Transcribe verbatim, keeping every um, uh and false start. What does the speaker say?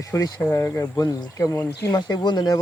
সরিষা বুনলেন কেমন, কি মাসে বুনলেন?